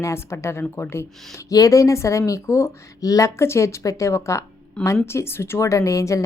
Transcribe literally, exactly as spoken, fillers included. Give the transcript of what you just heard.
ఆశపడ్డారనుకోండి, ఏదైనా సరే మీకు లక్ చేర్చిపెట్టే ఒక మంచి switch word and Angel.